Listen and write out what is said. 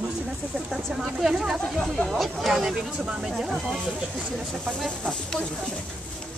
Musíme se zeptat, co máme dělat. Já nevím, co máme dělat. Musíme se pak zeptat.